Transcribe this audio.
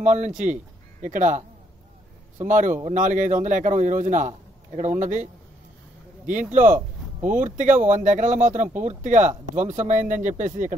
గ్రామాల నుంచి ఇక్కడ సుమారు 400-500 ఎకరం ఈ రోజున ఇక్కడ ఉన్నది. దీంట్లో పూర్తిగా 100 ఎకరాలు మాత్రం పూర్తిగా ధ్వంసమైందని చెప్పేసి ఇక్కడ.